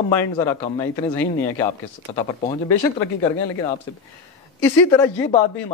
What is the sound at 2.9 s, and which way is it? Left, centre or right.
A man's voice, centre.